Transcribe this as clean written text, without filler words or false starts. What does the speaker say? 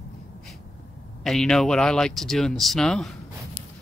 And you know what I like to do in the snow?